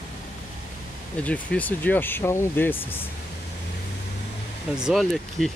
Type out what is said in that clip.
É difícil de achar um desses. Mas olha aqui.